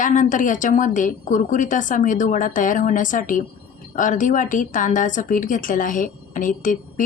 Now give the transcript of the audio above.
त्यानंतर याच्यामध्ये कुरकुरीत असा मेदूवडा तयार होण्यासाठी अर्धी वाटी तांदळाचं पीठ घेतलेलं आहे आणि ते पीठ.